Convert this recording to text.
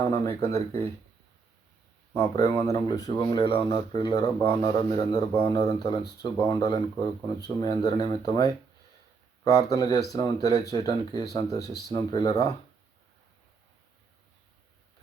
మీకందరికీ మా ప్రేమవందనములు, శుభములు. ఎలా ఉన్నారు ప్రియులారా? బాగున్నారా? మీరందరూ బాగున్నారని తలంచు, బాగుండాలని కోరుకొనొచ్చు. మీ అందరి నిమిత్తమై ప్రార్థనలు చేస్తున్నామని తెలియచేయడానికి సంతోషిస్తున్నాం ప్రియులారా.